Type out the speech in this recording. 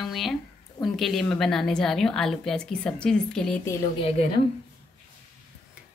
हुए हैं, उनके लिए मैं बनाने जा रही हूँ आलू प्याज की सब्ज़ी, जिसके लिए तेल हो गया गरम।